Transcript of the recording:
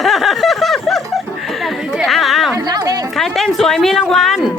อ้าว อ้าว ใครเต้นสวยมีรางวัล